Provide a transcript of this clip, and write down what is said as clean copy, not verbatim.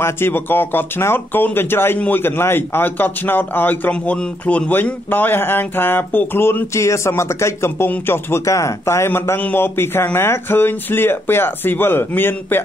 អាជីវករកត់ឆ្នោតកូនកញ្ច្រែងមួយកន្លែងឲ្យកត់ឆ្នោតឲ្យក្រុមហ៊ុនខ្លួនវិញ ដោយអះអាងថាពួកខ្លួនជាសមត្ថកិច្ចកំពុងចុះធ្វើការ តែមិនដឹងមកពីខាងណាឃើញស្លៀកពាក់ស៊ីវិលមានពាក់។